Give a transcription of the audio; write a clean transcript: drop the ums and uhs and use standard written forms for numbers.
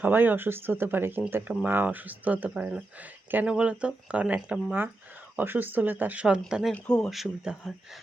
সবাই অসুস্থ হতে পারে, কিন্তু একটা মা অসুস্থ হতে পারে না। কেন বলো তো? কারণ একটা মা অসুস্থ হলে তার সন্তানের খুব অসুবিধা হয়।